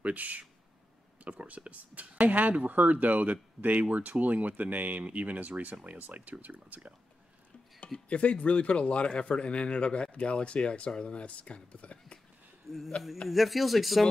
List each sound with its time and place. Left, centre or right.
0.0 s speech: right
8.1 s a man's voice: left
13.3 s speech: centre